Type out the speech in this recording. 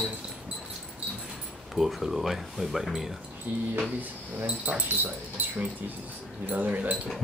Poor fellow, why bite me? He always, when touch his like extremities, he doesn't really like it.